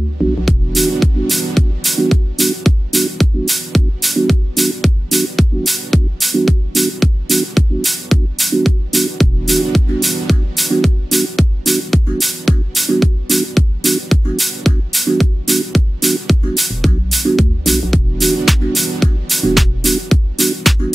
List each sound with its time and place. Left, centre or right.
0.5 s music: centre